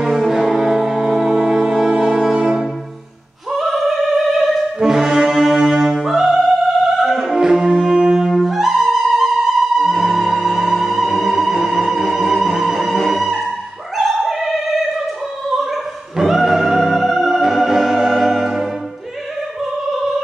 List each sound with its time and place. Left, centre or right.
0.2 s music: centre
3.5 s opera: centre
4.3 s brass instrument: centre
5.9 s opera: centre
7.3 s music: centre
13.9 s opera: centre
15.5 s music: centre